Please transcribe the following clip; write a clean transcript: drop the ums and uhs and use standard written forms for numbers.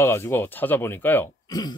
가지고 찾아보니까요.